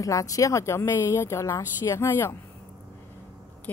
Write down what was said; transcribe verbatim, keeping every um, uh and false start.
Lá chia họ cho mê cho lá chia ha nhở.